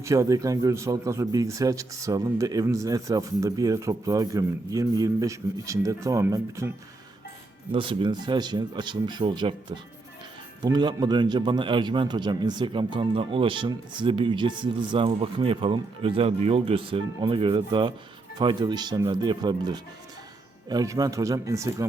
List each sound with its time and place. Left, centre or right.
0.0 s speech: centre
7.7 s a man's voice: right